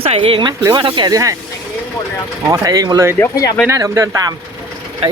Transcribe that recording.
ใส่เองไหมหรือว่าเถ้าแก่ซื้อให้ เองหมดเลยครับ อ๋อใส่เองหมดเลยเดี๋ยวขยับเลยนะเดี๋ยวผมเดินตาม